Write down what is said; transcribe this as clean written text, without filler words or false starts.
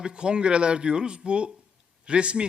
Kongreler diyoruz. Bu resmi.